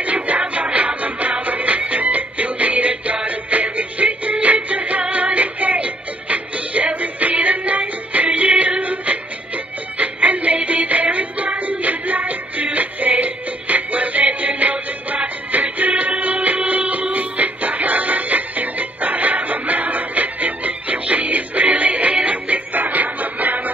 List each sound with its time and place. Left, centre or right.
0.0 s music: right